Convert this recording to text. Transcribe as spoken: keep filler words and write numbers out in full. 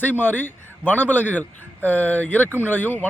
மாறி வனவிலங்குகள் அஹ், இறக்கும் நிலையும்.